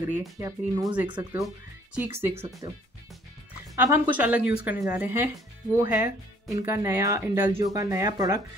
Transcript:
रही है। ये आप मेरी नोज़ देख सकते हो, चीक्स देख सकते हो। अब हम कुछ अलग यूज़ करने जा रहे हैं, वो है इनका नया इंडल्जियो का नया प्रोडक्ट।